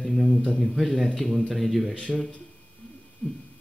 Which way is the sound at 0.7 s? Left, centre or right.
Centre.